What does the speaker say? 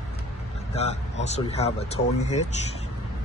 Like that. Also, you have a towing hitch.